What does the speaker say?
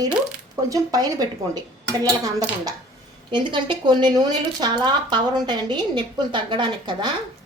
మీరు కొంచెం పైన పెట్టుకోండి పిల్లలకు అందకుండా. ఎందుకంటే కొన్ని నూనెలు చాలా పవర్ ఉంటాయండి నొప్పులు తగ్గడానికి కదా.